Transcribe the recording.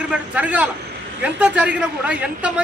జరగాల. ఎంత జరిగినా కూడా ఎంత.